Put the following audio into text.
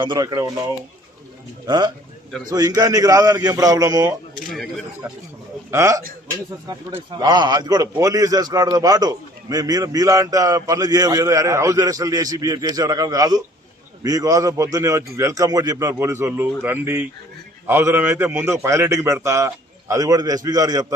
అందరం ఇక్కడే ఉన్నాం. సో ఇంకా నీకు రావడానికి ఏం ప్రాబ్లము? అది కూడా పోలీస్ ఎస్కార్ట్ తో పాటు మేము మీలాంటి పనులు ఏదో హౌస్ అరెస్టులు చేసి చేసే రకం కాదు. మీకోసం పొద్దున్నే వచ్చి welcome కూడా చెప్పినారు పోలీసు వాళ్ళు. రండి, అవసరమైతే ముందు పైలటింగ్ పెడతా, అది కూడా ఎస్పీ గారు చెప్తారు.